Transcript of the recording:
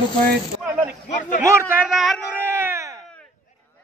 3600.